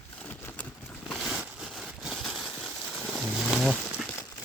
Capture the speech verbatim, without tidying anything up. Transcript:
โอ้